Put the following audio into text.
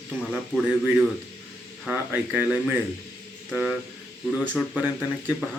तुम्हाला पुढे व्हिडिओत हा ऐकायला मिळेल. तर व्हिडिओ शेवटपर्यंत नक्की पहा.